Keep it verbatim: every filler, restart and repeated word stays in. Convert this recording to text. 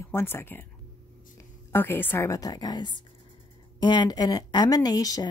One second. Okay, sorry about that, guys. And an emanation.